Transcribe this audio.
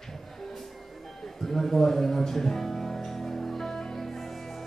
Primer cover de la noche.